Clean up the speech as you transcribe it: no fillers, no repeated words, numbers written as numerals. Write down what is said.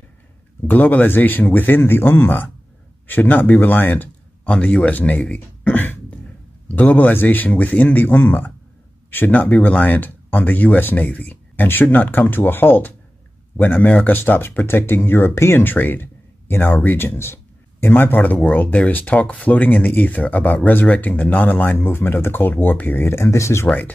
Globalization within the Ummah should not be reliant on the U.S. Navy. Globalization within the Ummah should not be reliant on the U.S. Navy and should not come to a halt when America stops protecting European trade in our regions. In my part of the world, there is talk floating in the ether about resurrecting the non-aligned movement of the Cold War period, and this is right.